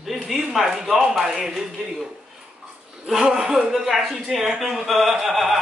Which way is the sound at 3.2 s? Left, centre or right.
Centre.